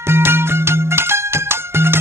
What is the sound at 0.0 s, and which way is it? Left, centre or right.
Music, right.